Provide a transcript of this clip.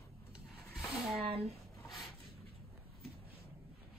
Dan.